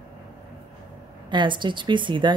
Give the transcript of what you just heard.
As stitch भी सीधा।